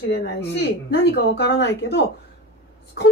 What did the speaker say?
れないし、何かわからないけど、こ